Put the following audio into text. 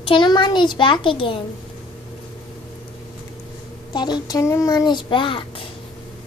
Turn him on his back again. Daddy, turn him on his back.